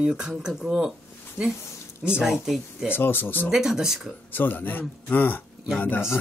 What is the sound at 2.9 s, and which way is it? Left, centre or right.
Speech, left.